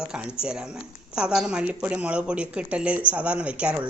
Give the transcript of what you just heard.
കാണിച്ചു തരാമേ. സാധാരണ മല്ലിപ്പൊടി മുളക് പൊടിയൊക്കെ ഇട്ടല്ലേ സാധാരണ വെക്കാറുള്ളൂ.